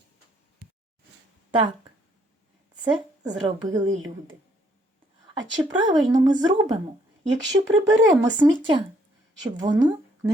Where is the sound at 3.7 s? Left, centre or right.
Centre.